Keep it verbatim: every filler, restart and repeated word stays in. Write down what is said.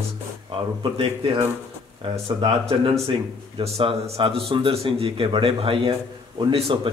और ऊपर देखते हैं हम सरदार चन्नन सिंह, जो साधु सुंदर सिंह जी के बड़े भाई हैं, उन्नीस सौ।